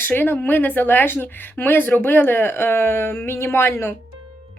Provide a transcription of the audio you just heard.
Ми незалежні, ми зробили мінімальну.